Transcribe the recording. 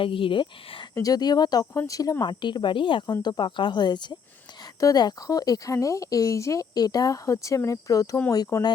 ঘিরে। যদিও বা তখন ছিল মাটির বাড়ি, এখন তো পাকা হয়েছে। তো দেখো এখানে এই যে এটা হচ্ছে মানে প্রথম ওই কোনায়।